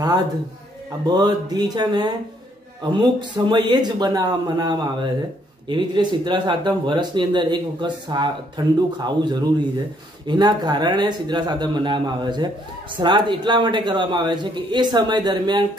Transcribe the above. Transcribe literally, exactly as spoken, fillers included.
શ્રાદ્ધ આ બધી છે ને અમુક સમયે જ બનાવવા મનાવવામાં આવે છે. એવી જ રીતે શીતળા સાતમ વર્ષની અંદર એક વખત ઠંડુ ખાવું જરૂરી છે, એના કારણે શીતળા સાતમ મનાવવામાં આવે છે. શ્રાદ્ધ એટલા માટે કરવામાં આવે છે કે એ સમય દરમિયાન.